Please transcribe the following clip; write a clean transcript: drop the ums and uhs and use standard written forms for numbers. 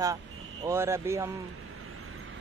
था और अभी हम।